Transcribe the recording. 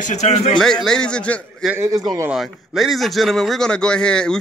Ladies and gentlemen, it's going to go online. Ladies and gentlemen, we're going to go ahead. We